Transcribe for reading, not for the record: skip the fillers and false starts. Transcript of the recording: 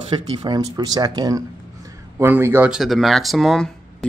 50 frames per second when we go to the maximum.